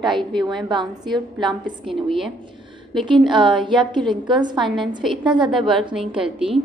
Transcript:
Tight भी हुए हैं, बाउंसी और प्लम्प स्किन हुई है। लेकिन ये आपकी wrinkles fine lines पे इतना ज़्यादा वर्क नहीं करती।